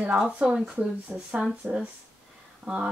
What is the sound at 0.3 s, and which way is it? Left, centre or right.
Speech, centre.